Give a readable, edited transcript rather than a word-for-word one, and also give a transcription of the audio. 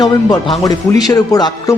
November ভাঙড়ে পুলিশের উপর আক্রমণ।